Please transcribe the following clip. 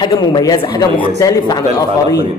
حاجة مميزة، حاجة مختلفة عن الآخرين.